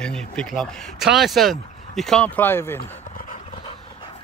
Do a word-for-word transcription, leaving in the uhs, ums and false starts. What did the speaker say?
You big lump. Tyson, you can't play with him.